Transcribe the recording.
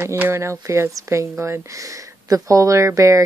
You an LPS penguin. The polar bear.